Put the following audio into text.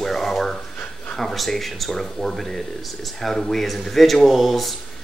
Where our conversation sort of orbited is how do we as individuals,